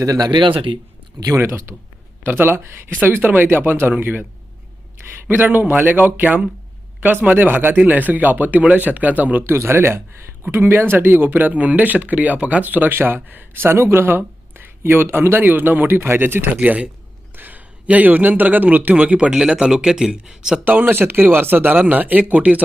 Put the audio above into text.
राज्यातील नागरिकांसाठी घेऊन येत असतो. तर चला, ही सविस्तर माहिती आपण जाणून घेऊयात. मित्रांनो, मालेगाव कॅम्प कसमादे भागातील नैसर्गिक आपत्तीमुळे शेतकऱ्यांचा मृत्यू झालेल्या कुटुंबियांसाठी गोपीनाथ मुंडे शेतकरी अपघात सुरक्षा सानुग्रह अनुदान योजना मोठी फायद्याची ठरली आहे. या योजनेअंतर्गत मृत्युमुखी पडलेल्या तालुक्यातील 57 शेतकरी वारसदारांना 1 कोटी.